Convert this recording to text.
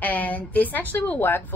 And this actually will work for